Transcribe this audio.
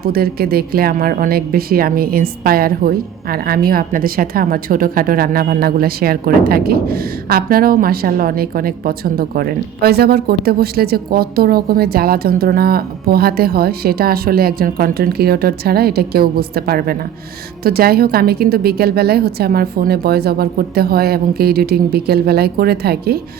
আপুদেরকে দেখলে আমার অনেক বেশি আমি ইন্সপায়ার হই, আর আমিও আপনাদের সাথে আমার ছোটোখাটো রান্নাবান্নাগুলো শেয়ার করে থাকি। আপনারাও মাশাআল্লাহ অনেক অনেক পছন্দ করেন। ভয়েস ওভার করতে বসলে যে কত রকমের জ্বালা যন্ত্রণা পোহাতে হয় সেটা আসলে একজন কন্টেন্ট ক্রিয়েটর ছাড়া এটা কেউ বুঝতে পারবে না। তো যাই হোক, আমি কিন্তু বিকেলবেলায় হচ্ছে আমার ফোনে ভয়েস ওভার করতে হয় এবং কি এডিটিং বিকেলবেলায় করে থাকি।